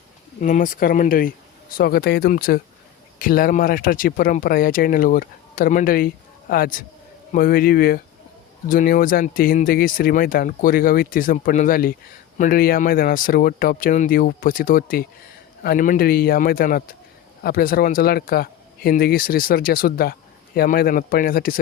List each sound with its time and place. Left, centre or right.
0.4 s speech: left